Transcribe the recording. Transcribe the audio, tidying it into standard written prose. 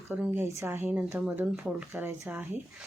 करून घ्यायचं आहे. नंतर मधून फोल्ड करायचं आहे.